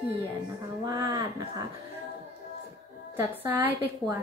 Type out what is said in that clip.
เขียนนะคะ วาดนะคะ จากซ้ายไปขวา